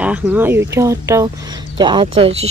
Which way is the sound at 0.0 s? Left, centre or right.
Centre.